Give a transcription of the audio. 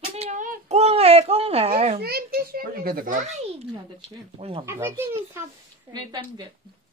Kung eh, kung eh. Shrimp, this shrimp Where you get the gloves? Yeah, that's shrimp. Where you have gloves? Everything is have shrimp. Nathan get.